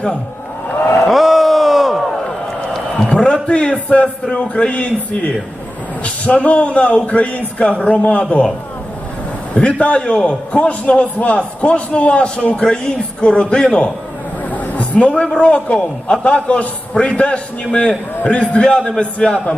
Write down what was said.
Брати і сестри українці, шановна українська громадо, вітаю кожного з вас, кожну вашу українську родину з Новим роком, а також з прийдешніми різдвяними святами.